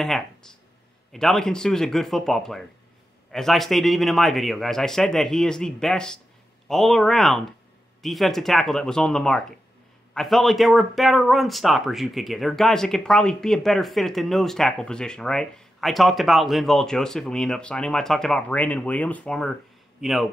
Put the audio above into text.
Happens. And Ndamukong Suh is a good football player. As I stated even in my video, guys, I said that he is the best all-around defensive tackle that was on the market. I felt like there were better run stoppers you could get. There are guys that could probably be a better fit at the nose tackle position, right? I talked about Linval Joseph, and we ended up signing him. I talked about Brandon Williams, former,